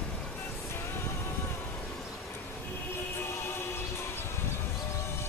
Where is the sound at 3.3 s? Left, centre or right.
Left.